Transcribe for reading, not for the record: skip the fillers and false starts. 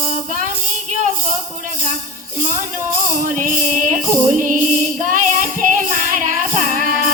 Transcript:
ગમી ગયો ગોકુળ ગામનો રે. ખુલી ગયા છે મારા.